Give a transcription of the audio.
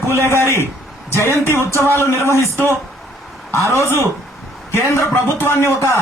పూలే గారి జయంతి ఉత్సవాలు నిర్వహిస్తూ ఆ రోజు కేంద్ర ప్రభుత్వాన్ని ఒక